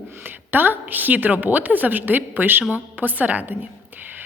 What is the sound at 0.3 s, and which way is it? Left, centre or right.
A woman's voice, right.